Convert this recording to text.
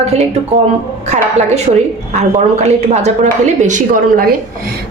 খেলে একটু কম খারাপ লাগে শরীর, আর গরমকালে একটু ভাজা পোড়া খেলে বেশি গরম লাগে।